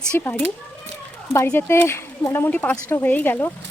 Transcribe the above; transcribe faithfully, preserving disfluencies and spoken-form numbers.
বাড়ি বাড়ি যেতে মোটামুটি পাঁচটা হয়েই গেল।